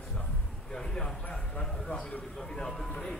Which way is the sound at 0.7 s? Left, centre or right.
Centre.